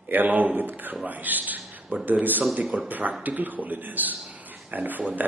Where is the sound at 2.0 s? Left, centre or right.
Right.